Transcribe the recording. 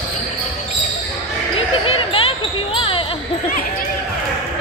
You can hit him back if you want.